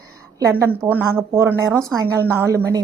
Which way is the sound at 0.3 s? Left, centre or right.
Centre.